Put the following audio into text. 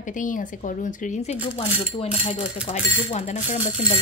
ꯍꯥꯏꯐꯦꯠꯇꯪ ꯌꯦꯡꯉꯁꯦꯀꯣ꯫ ꯔꯨꯟꯁꯀꯤ ꯔꯤꯗꯤꯡꯁꯦ ꯒ꯭ꯔꯨꯞ 1, ꯒ꯭ꯔꯨꯞ 2 ꯑꯣꯏꯅ ꯈꯥꯏꯗꯣꯛꯑꯁꯦꯀꯣ꯫ ꯍꯥꯏꯗꯤ ꯒ꯭ꯔꯨꯞ 1ꯗꯅ ꯀꯔꯝꯕ ꯁꯤꯝꯕꯜ